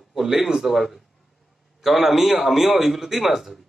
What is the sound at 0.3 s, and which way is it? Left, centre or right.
Speech, centre.